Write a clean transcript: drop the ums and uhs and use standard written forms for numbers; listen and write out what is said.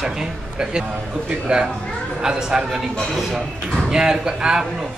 सकेँ र गोप्य कुरा आज सार्वजनिक भएको छ। यहाँहरूको आफ्नो।